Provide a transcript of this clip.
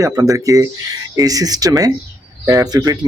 আপনাদেরকে এই সিস্টেমে প্রিপেড।